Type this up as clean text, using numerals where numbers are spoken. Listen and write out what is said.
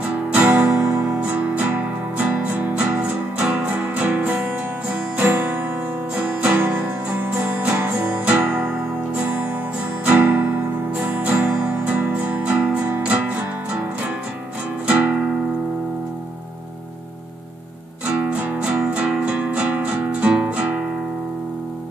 (no speech)